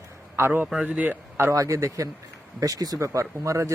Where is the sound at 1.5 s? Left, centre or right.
Right.